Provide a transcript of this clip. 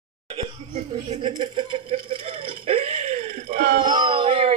Oh, here.